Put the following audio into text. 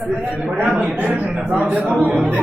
Порядок денний за основу.